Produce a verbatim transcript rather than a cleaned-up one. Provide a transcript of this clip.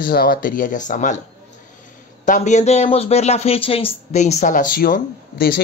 Esa batería ya está mala. También debemos ver la fecha de instalación de ese.